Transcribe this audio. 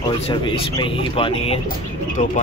और सिर्फ इसमें ही पानी है, तो।